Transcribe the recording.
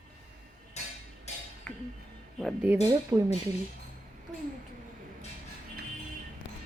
এবার দিয়ে দেবে পুঁই মিটুলি। পুঁই মিটুলি।